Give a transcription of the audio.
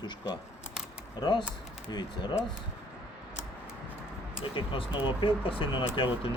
Ланцюжка. Раз, дивіться, раз. Так як у нас нова пилка, сильно натягувати не.